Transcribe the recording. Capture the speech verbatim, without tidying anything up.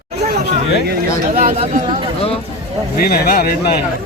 Green आहे ना, red नाही.